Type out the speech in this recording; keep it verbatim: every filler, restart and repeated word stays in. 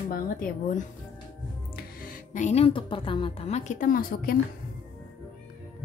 Banget ya bun. Nah ini untuk pertama-tama kita masukin.